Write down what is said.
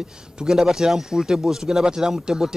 Tugenda bateramu pool tables, tugenda bateramu table.